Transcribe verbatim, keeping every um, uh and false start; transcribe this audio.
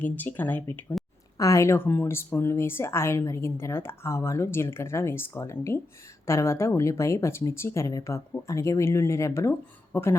కళాయి పెట్టుకుని ఆయిల్ ఒక మూడు స్పూన్లు వేసి ఆయిల్ మరిగిన తర్వాత ఆవాలు, జీలకర్ర వేసుకోవాలండి. తర్వాత ఉల్లిపాయ, పచ్చిమిర్చి, కరివేపాకు, అలాగే వెల్లుల్లి రెబ్బలు ఒక.